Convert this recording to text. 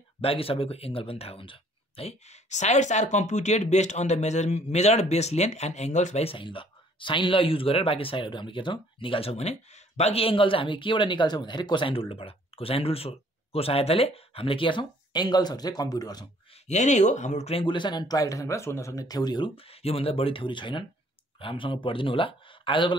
बाँकी सबैको एङ्गल पनि थाहा हुन्छ है। Sides are computed based on the measured base length and angles by sine law. Sine law use गरेर बाँकी साइडहरू हामीले के गर्छौँ, निकाल्छौँ भने बाँकी एङ्गल चाहिँ हामी केबाट निकाल्छौँ भन्दाखेरि कोसाइन रुलबाट। कोसाइन रुलको सहायताले हामीले के गर्छौँ, एङ्गल्सहरू चाहिँ कम्प्युट गर्छौँ। यही नै हो हाम्रो ट्रायङ्गुलेसन एन्ड ट्राइलेटेसनबाट सोध्न सक्ने थ्योरीहरू। योभन्दा बढी थ्योरी छैनन्, राम्रोसँग पढिदिनु होला। आजको।